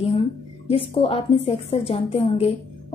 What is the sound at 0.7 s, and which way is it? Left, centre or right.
A woman's voice, left.